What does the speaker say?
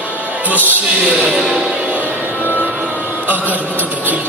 Você é a garota daquele.